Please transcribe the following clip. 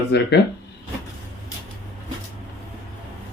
இருக்குது.